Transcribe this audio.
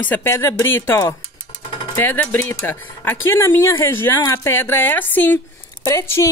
Isso é pedra brita, ó. Pedra brita. Aqui na minha região a pedra é assim, pretinha.